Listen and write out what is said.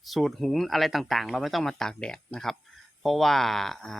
สูตรหุงอะไรต่างๆ เราไม่ต้องมาตากแดดนะครับ เพราะว่า